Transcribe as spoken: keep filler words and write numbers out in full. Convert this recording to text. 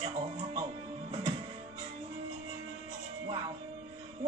Oh, oh. Wow.